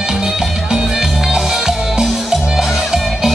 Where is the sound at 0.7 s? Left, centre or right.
Centre.